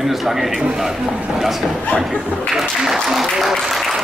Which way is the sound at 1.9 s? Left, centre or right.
Left.